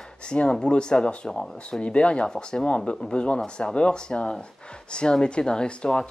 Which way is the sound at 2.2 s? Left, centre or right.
Centre.